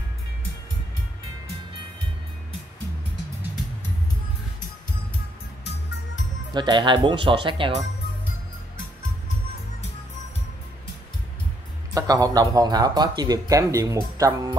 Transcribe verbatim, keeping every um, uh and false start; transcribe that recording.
Nó chạy hai mươi bốn sò sắt nha các bác. Tất cả hoạt động hoàn hảo, có chỉ việc cắm điện một trăm.